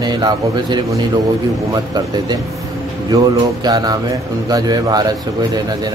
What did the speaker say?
इलाकों पे सिर्फ उन्हीं लोगों की हुकूमत करते थे जो लोग क्या नाम है उनका जो है भारत से कोई लेना देना।